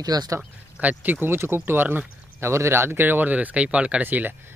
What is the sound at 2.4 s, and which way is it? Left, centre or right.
Speech, right.